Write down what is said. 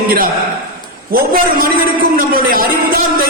என்கிறார். ஒவ்வொரு மனிதனுக்கும் நம்மளுடைய அறிவுதான்.